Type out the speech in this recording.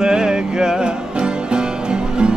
רגע.